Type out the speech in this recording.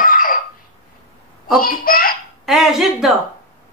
Okay. إيه جدو.